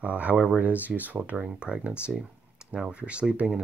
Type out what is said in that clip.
However, it is useful during pregnancy. Now, if you're sleeping in a